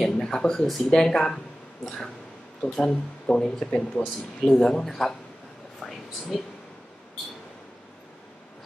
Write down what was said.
ห็นนะครับก็คือสีแดงดำนะครับตัวด้านตรงนี้จะเป็นตัวสีเหลืองนะครับไฟสักนิด